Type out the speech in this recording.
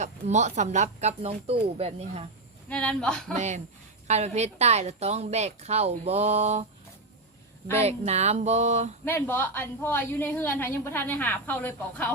เหมาะสำหรับกับน้องตู่แบบนี้ค่ะ ในนั้นบ่ แม่นการประเภทใต้เราต้องแบกเข้าบ่แบกน้ำบ่ แม่นบ่อันพ่ออยู่ในเฮือนค่ะยังบ่ทันได้หาเข้าเลยเป่าเข้า